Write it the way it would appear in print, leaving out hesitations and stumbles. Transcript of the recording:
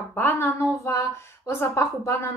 Bananowa, o zapachu bananowym.